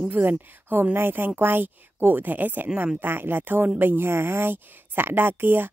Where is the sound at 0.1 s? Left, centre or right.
Right.